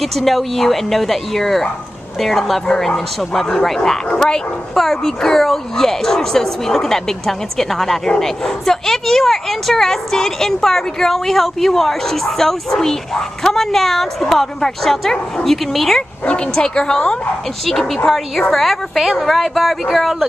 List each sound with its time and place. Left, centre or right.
0.0 s speech: centre
16.3 s a woman's voice: left
17.6 s speech: centre